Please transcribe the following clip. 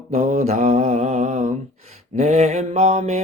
내 맘에.